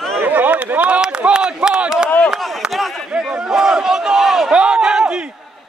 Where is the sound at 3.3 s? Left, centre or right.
Centre.